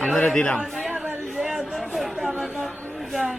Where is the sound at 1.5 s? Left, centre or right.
Centre.